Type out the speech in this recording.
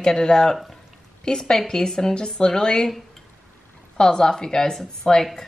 Get it out piece by piece, and it just literally falls off, you guys. It's like